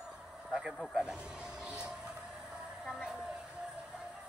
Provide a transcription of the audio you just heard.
Pakai buka dah. Sama ini.